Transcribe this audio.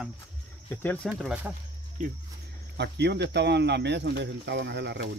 Este es el centro de la casa. Aquí donde estaban la mesa, donde se sentaban a hacer la reunión.